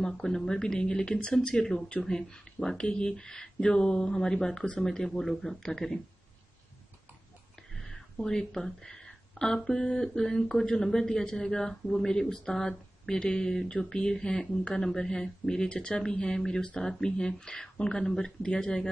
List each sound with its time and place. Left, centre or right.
0.0 s speech: centre
7.7 s speech: centre
16.3 s speech: centre